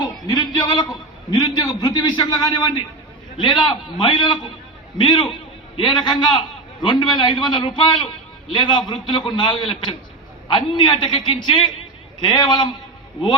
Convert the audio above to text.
నిరుద్యోగులకు నిరుద్యోగ భృతి విషయంలో కానివ్వండి, లేదా మహిళలకు మీరు ఏ రకంగా 2,500 రూపాయలు లేదా వృద్ధులకు 4,000 పెన్షన్ అన్ని అటకెక్కించి కేవలం.